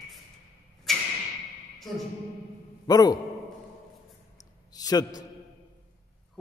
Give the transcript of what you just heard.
준비. 바로 슛.